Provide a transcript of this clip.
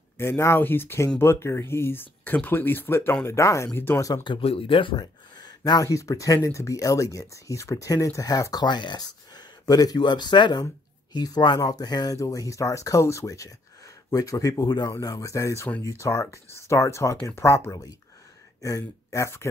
And now he's King Booker. He's completely flipped on a dime. He's doing something completely different. Now he's pretending to be elegant. He's pretending to have class. But if you upset him, he's flying off the handle and he starts code switching, which for people who don't know is that is when you start talking properly in African.